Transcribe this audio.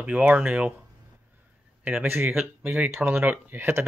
You are new. And make sure you turn on the note, you hit the